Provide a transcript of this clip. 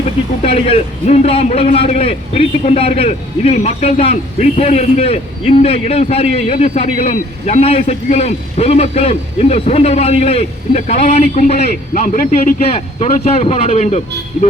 கூட்டாளிகள் மூன்றாம் உலக நாடுகளை பிரித்துக் கொண்டார்கள். இதில் மக்கள் தான் விழிப்போடு இருந்து இந்த இடதுசாரிகளும் ஜனநாயக சக்திகளும் பொதுமக்களும் இந்த சுரண்டல்வாதிகளை, இந்த களவாணி கும்பலை நாம் விரட்டி அடிக்க தொடர்ச்சியாக போராட வேண்டும். இது.